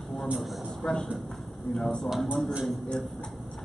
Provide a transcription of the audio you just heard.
Form of expression, you know, so I'm wondering if